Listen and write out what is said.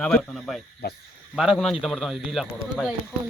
না ভাই, না ভাই। বাস। বারা গুনা দিতাম পারতাম না, 2 লাখ করো, ভাই।